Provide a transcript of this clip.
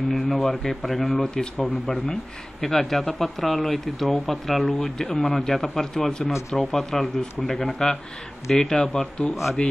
నిండిన వారికి పరిగణలో తీసుకోబడును. ఇక జతపత్రాలు అయితే ధ్రువపత్రాలు మనం జతపరచవలసిన ధ్రువపత్రాలు చూసుకుంటే కనుక date of birth, అదే.